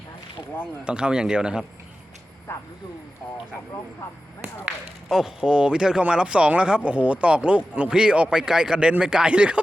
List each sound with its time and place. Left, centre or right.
0.9 s speech: centre
2.5 s speech: left
5.0 s speech: centre